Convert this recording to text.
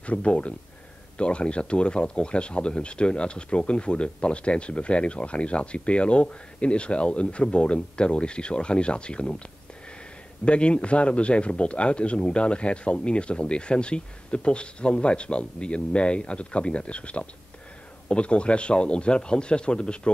Verboden. De organisatoren van het congres hadden hun steun uitgesproken voor de Palestijnse bevrijdingsorganisatie PLO, in Israël een verboden terroristische organisatie genoemd. Begin vaardigde zijn verbod uit in zijn hoedanigheid van minister van Defensie, de post van Weizmann, die in mei uit het kabinet is gestapt. Op het congres zou een ontwerp handvest worden besproken.